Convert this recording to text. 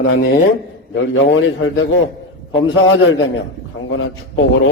하나님 늘 영혼이 잘되고 범사가 잘되며 강건한 축복으로.